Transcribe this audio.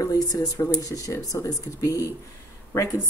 Relates to this relationship. So this could be reconciliation.